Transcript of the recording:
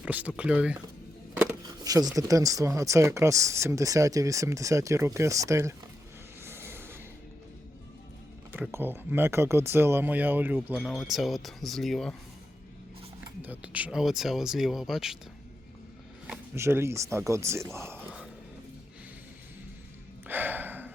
Просто кльові. Ще з дитинства, а це якраз 70-ті, 80-ті роки стиль. Прикол. Мека Годзилла моя улюблена, оця от зліва. Де тут? А оця от зліва, бачите? Желізна Годзилла.